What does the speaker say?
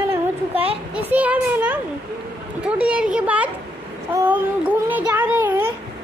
हो चुका है। इसे हम है ना थोड़ी देर के बाद घूमने जा रहे हैं।